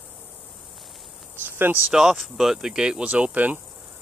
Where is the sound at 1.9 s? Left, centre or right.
Centre.